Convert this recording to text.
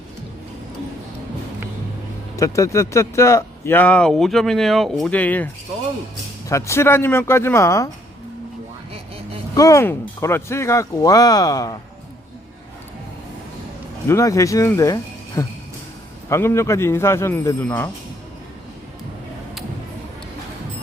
짜짜짜짜짜. 야, 5점이네요. 5대1. 똥. 자, 7 아니면까지만. 꽁! 그렇지, 갖고 와. 누나 계시는데. 방금 전까지 인사하셨는데, 누나.